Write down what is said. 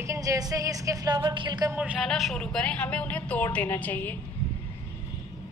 लेकिन जैसे ही इसके फ्लावर खिलकर मुरझाना शुरू करें, हमें उन्हें तोड़ देना चाहिए।